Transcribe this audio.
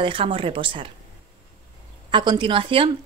Dejamos reposar. A continuación,